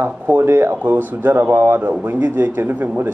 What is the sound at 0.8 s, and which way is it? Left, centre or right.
Speech, right.